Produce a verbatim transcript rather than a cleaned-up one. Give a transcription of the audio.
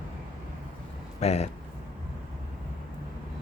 แปด